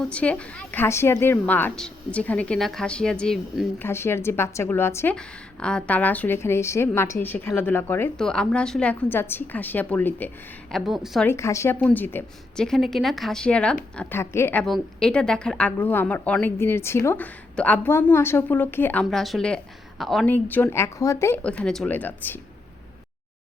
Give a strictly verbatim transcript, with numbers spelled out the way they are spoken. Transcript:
হচ্ছে খাসিয়াদের মাঠ, যেখানে কিনা খাসিয়া যে খাসিয়ার যে বাচ্চাগুলো আছে তারা আসলে এখানে এসে মাঠে এসে খেলাধুলা করে। তো আমরা আসলে এখন যাচ্ছি খাসিয়া পল্লীতে এবং সরি খাসিয়া পুঞ্জিতে, যেখানে কিনা খাসিয়ারা থাকে এবং এটা দেখার আগ্রহ আমার অনেক দিনের ছিল। তো আব্বু আম্মু আসা উপলক্ষে আমরা আসলে অনেকজন এক হওয়াতেই ওইখানে চলে যাচ্ছি।